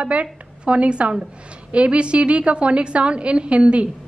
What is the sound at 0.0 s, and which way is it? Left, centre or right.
A woman's voice, right.